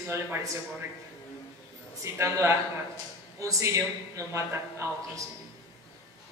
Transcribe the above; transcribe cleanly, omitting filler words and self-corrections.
No le pareció correcta. Citando a Ahmad, un sirio no mata a otro sirio.